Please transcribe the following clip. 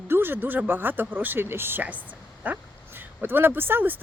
Дуже-дуже багато грошей для щастя. Так? От ви написали.